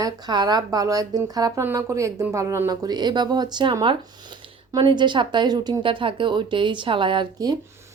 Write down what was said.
খারাপ ভালো, একদিন খারাপ রান্না করি, একদিন ভালো রান্না করি। এইভাবে হচ্ছে আমার মানে যে সাপ্তাহিক রুটিনটা থাকে ওইটাই চালাই আর কি।